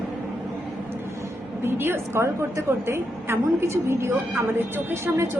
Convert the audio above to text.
Video scroll করতে করতে এমন কিছু ভিডিও আমাদের চোখের সামনে।